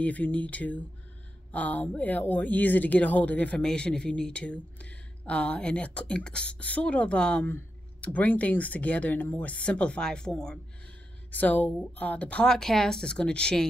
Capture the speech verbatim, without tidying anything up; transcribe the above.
If you need to, um, or easy to get a hold of information if you need to, uh, and, it, and sort of um, bring things together in a more simplified form. So uh, the podcast is gonna change.